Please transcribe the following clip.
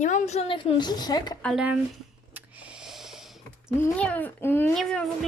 Nie mam żadnych nożyczek, ale nie wiem w ogóle.